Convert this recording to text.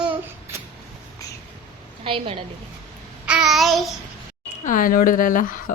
Hi ಮಾಡೋದಿಗೆ. ನೋಡಿದ್ರಲ್ಲ.